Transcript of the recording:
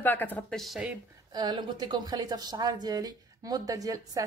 كتغطي الشيب. لو قلت لكم خليتها في الشعر ديالي مده ديال ساعة.